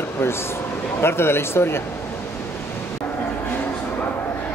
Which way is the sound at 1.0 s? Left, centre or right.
Left.